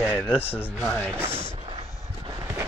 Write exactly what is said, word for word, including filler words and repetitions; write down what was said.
Okay, this is nice.